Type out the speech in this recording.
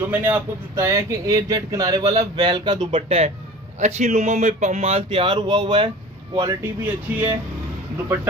जो मैंने आपको बताया कि एयर जेट किनारे वाला वेल का दुपट्टा है, अच्छी लूमा में माल तैयार हुआ हुआ है, क्वालिटी भी अच्छी है, दुपट्टा।